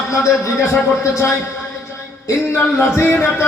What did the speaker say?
আপনাদের জিজ্ঞাসা করতে চাই, ইন্নাল্লাযীনা।